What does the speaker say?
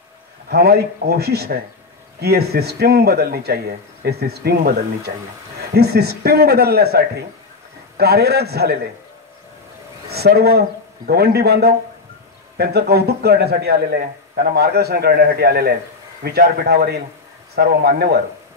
हमारी कोशिश है कि ये सिस्टम बदलनी चाहिए, ये सिस्टम बदलनी चाहिए. ही सिस्टम बदलण्यासाठी कार्यरत झालेले सर्व गवंडी बांधव, त्यांचं कौतुक करण्यासाठी आलेले आहे, त्यांना मार्गदर्शन करण्यासाठी आलेले आहे. विचारपीठावरील सर्व मान्यवर.